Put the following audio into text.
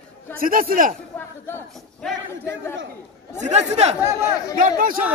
Сюда, сюда. Сюда, сюда. Gardan.